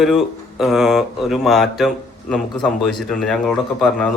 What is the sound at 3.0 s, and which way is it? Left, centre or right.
Speech, centre.